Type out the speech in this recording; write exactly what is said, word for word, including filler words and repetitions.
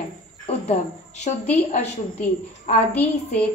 उद्धव, शुद्धि अशुद्धि आदि से।